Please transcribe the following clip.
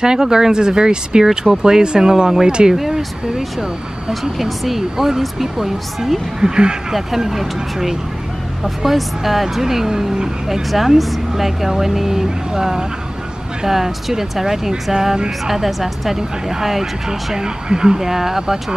Botanical Gardens is a very spiritual place in Lilongwe too. Very spiritual. As you can see, all these people you see, they're coming here to pray. Of course, during exams, like when the students are writing exams, others are studying for their higher education, they are about to